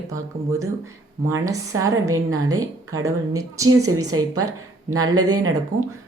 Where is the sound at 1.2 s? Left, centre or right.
Centre.